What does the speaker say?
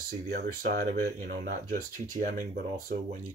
See the other side of it, you know, not just TTMing, but also when you